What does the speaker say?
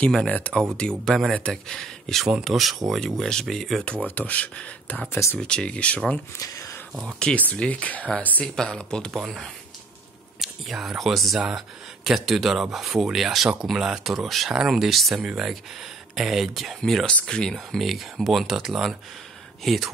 Kimenet, audio bemenetek, és fontos, hogy USB 5 voltos tápfeszültség is van. A készülék szép állapotban, jár hozzá 2 darab fóliás akkumulátoros 3D-s szemüveg, egy Mira Screen még bontatlan 7.